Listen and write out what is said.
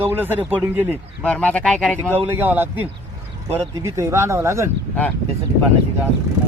कौलं सरे पडून गेले. बरं, मग आता काय करायचं मग? ते कौलं घ्यावं लागतील, परत ती भीतही बांधावं लागल. हा. त्यासाठी पाण्याची काम.